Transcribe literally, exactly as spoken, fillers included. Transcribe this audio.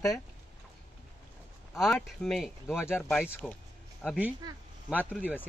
है आठ मई दो हज़ार बाईस को अभी मातृ दिवस।